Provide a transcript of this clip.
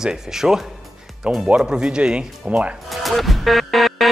Aí, fechou? Então bora pro vídeo aí, hein? Vamos lá!